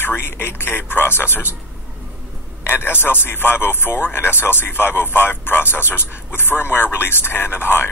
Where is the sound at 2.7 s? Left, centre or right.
Left.